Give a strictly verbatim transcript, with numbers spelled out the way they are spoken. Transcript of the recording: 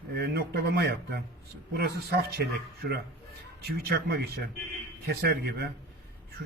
E, noktalama yaptım. Burası saf çelik. Şura. Çivi çakmak için. Keser gibi.